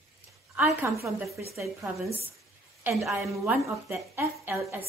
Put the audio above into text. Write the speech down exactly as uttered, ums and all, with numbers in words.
I come from the Free State Province and I am one of the F L S.